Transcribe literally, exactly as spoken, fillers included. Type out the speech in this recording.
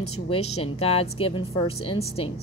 Intuition, God's given first instinct.